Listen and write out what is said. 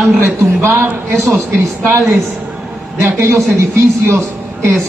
Retumbar esos cristales de aquellos edificios que